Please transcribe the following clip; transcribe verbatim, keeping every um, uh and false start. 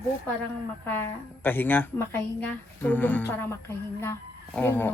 Parang maka, Kahinga. makahinga. Tulong Mhm. para makahinga. Yun. Oho.